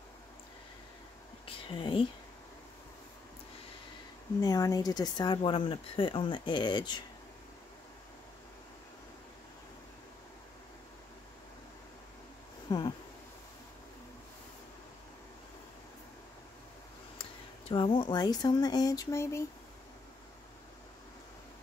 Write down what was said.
Okay. Now I need to decide what I'm going to put on the edge. Do I want lace on the edge maybe?